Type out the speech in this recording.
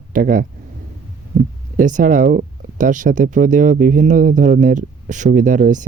টাকা। এছাড়াও তার সাথে প্রদেয় বিভিন্ন ধরনের সুবিধা রয়েছে।